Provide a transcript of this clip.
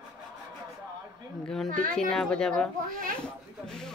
ଘଣ୍ଟି ଚିହ୍ନା ବଜାବ।